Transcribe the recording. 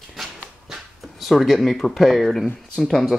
Sort of getting me prepared, and sometimes I